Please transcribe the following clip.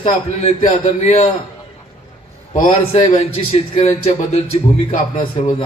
आपले नेते आदरणीय पवारसाहेब यांची शेतकऱ्यांच्या बद्दलची भूमिका आपणा सर्व.